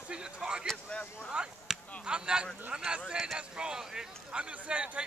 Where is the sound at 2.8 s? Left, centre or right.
Centre.